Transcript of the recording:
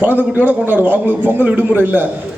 குழந்தை குட்டியோட கொண்டாடுவோம். அவங்களுக்கு பொங்கல் விடுமுறை இல்லை.